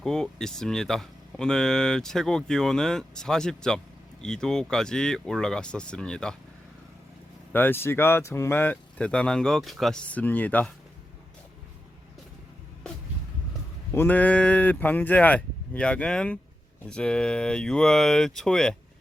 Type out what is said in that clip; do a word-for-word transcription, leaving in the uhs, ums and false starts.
고 있습니다. 오늘 최고 기온은 사십 점 이 도까지 올라갔었습니다. 날씨가 정말 대단한 것 같습니다. 오늘 방제할 약은 이제 유월 초에